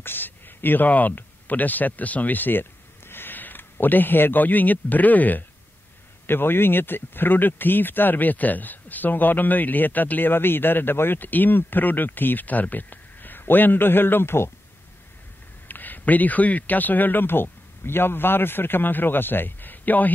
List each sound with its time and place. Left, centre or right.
0.0 s a sound: left
0.8 s speech: left
6.2 s speech: left
15.7 s a man's voice: left